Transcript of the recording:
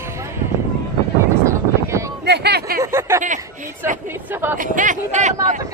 Dit is de andere gang. Nee. Niet zo, niet zo. Niet allemaal.